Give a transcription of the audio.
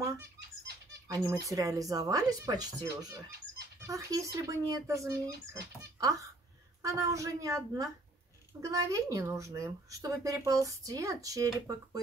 Они материализовались почти уже. Ах, если бы не эта змейка. Ах, она уже не одна. Мгновение нужно им, чтобы переползти от черепа к